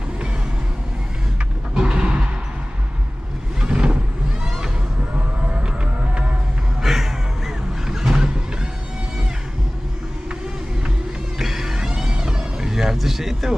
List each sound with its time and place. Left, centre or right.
1.8 s music: right
3.6 s vehicle: right
6.8 s vehicle: centre
11.3 s vehicle: centre
12.9 s a sound: centre